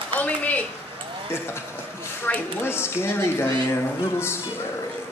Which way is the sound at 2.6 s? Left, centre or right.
Left.